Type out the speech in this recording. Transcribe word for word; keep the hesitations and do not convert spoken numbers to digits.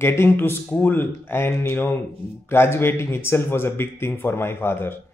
Getting to school and, you know, graduating itself was a big thing for my father.